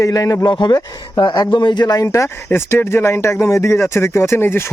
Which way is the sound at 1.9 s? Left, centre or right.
Left.